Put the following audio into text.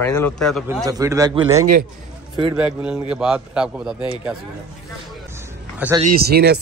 Final होता है तो फिर इनसे फीडबैक भी लेंगे, फीडबैक मिलने के बाद फिर आपको बताते हैं कि क्या सीन है। अच्छा जी, सीन है।